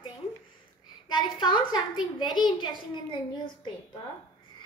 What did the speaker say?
That I found something very interesting in the newspaper.